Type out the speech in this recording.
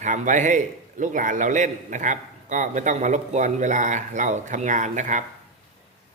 ทำไว้ให้ลูกหลานเราเล่นนะครับ ก็ไม่ต้องมารบกวนเวลาเราทำงานนะครับ